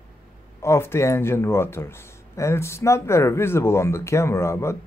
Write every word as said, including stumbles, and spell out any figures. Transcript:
of the engine rotors. And it's not very visible on the camera, but